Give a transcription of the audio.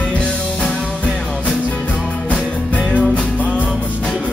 Been a while now since it all went down. Mama still.